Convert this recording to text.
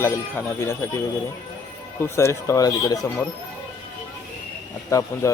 लागले खाण्यापिण्यासाठी वगैरे. खूप सारे स्टॉल आहेत इकडे समोर. आता आपण.